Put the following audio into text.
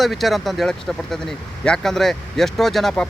ವಿಚಾರ ಅಂತಂದು ಹೇಳಕ್ಕೆ ಇಷ್ಟಪಡ್ತಾ ಇದ್ದೀನಿ. ಯಾಕಂದರೆ ಎಷ್ಟೋ ಜನ ಪಾಪ.